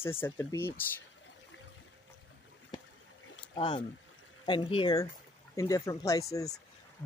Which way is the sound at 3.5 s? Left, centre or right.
Centre.